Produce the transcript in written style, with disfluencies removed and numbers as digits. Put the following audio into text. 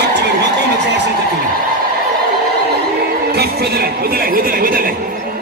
ቁጭ በሉ። መቆም በእግዚአብሔር ስም ክልክል ነው። ከፍ ወደ ላይ፣ ወደ ላይ፣ ወደ ላይ፣ ወደ ላይ።